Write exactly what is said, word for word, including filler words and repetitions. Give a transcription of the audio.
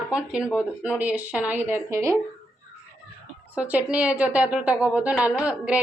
ಮಾಡ್ಕೊಂಡು ತಿನ್ಬೋದು. ನೋಡಿ ಎಷ್ಟು ಚೆನ್ನಾಗಿದೆ ಅಂಥೇಳಿ. ಸೊ ಚಟ್ನಿ ಜೊತೆ ಆದರೂ ತೊಗೋಬೋದು. ನಾನು ಗ್ರೇವಿ.